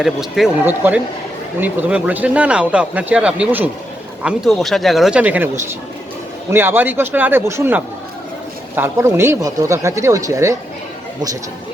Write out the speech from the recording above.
বসতে অনুরোধ করেন। উনি প্রথমে বলেছিলেন, না না, ওটা আপনার চেয়ার, আপনি বসুন, আমি তো বসার জায়গা রয়েছে, আমি এখানে বসছি। উনি আবার রিকোয়েস্ট করেন, আরে বসুন না আপনি। তারপর উনি ভদ্রতার খাতিরে ওই চেয়ারে বসেছেন।